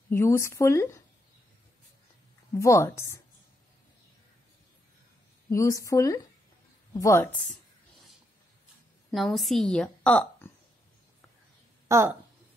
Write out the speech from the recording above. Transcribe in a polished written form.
Useful words. Useful words. Now see here. A. A.